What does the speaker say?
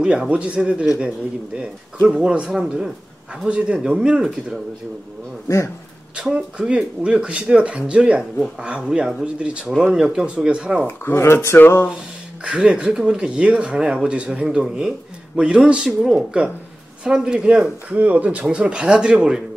우리 아버지 세대들에 대한 얘기인데 그걸 보고 나서 사람들은 아버지에 대한 연민을 느끼더라고요, 대부분. 네. 그게 우리가 그 시대와 단절이 아니고, 아, 우리 아버지들이 저런 역경 속에 살아왔고. 그렇죠. 그래, 그렇게 보니까 이해가 가네, 아버지의 저 행동이. 뭐 이런 식으로, 그러니까 사람들이 그냥 그 어떤 정서를 받아들여 버리는 거예요.